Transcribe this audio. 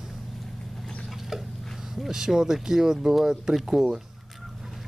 В общем, вот такие вот бывают приколы.